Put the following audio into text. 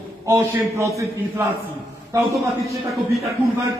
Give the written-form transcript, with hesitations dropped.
8% inflacji. To automatycznie ta kobieta, kurwa,